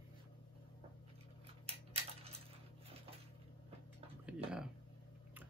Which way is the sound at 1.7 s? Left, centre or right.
Centre.